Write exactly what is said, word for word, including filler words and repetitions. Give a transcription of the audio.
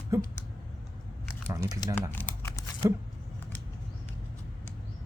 ฮึบ อ๋อนี่พลิกด้านหลังเหรอ ฮึบ